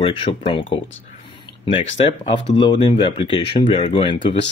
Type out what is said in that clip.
Workshop promo codes. Next step, after loading the application, we are going to the